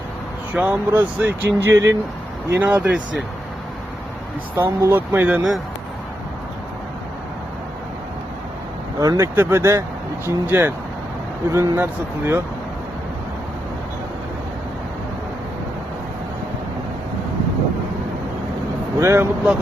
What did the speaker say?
Şu an burası ikinci elin yeni adresi. İstanbul Okmeydanı. Örnektepe'de ikinci el ürünler satılıyor. Buraya mutlaka